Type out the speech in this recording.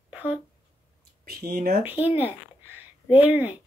Peanut. Peanut, walnut.